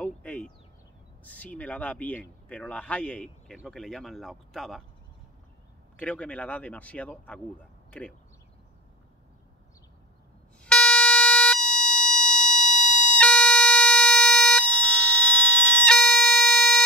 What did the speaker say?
A sí me la da bien, pero la high A, que es lo que le llaman la octava, creo que me la da demasiado aguda, creo.